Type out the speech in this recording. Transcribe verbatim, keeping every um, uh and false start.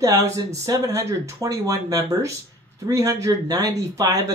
thousand seven hundred twenty-one members, three hundred ninety-five of